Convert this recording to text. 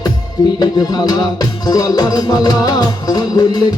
পিরিত ভালা গলার মালা বলে।